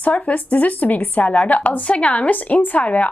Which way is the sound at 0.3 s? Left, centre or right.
Left.